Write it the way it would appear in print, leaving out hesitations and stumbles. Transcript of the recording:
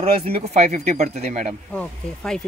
రోజు మీకు 550 పడుతుంది మేడం. ఓకే, 5.